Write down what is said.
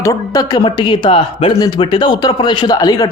ದೊಡ್ಡಕ್ಕೆ ಮಟ್ಟಿಗೆ ಈತ ಬೆಳೆದು ನಿಂತು ಬಿಟ್ಟಿದ್ದ. ಉತ್ತರ ಪ್ರದೇಶದ ಅಲಿಗಢ.